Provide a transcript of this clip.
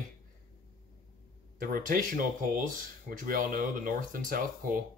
The rotational poles, which we all know, the north and south pole.